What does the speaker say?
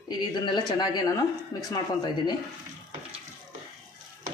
ಈಗ ಇದನ್ನೆಲ್ಲ ಚೆನ್ನಾಗಿ ನಾನು ಮಿಕ್ಸ್ ಮಾಡ್ಕೊತಾ ಇದ್ದೀನಿ.